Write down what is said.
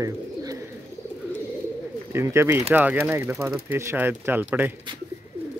इनके बीच आ गया ना एक दफ़ा तो फिर शायद चल पड़े।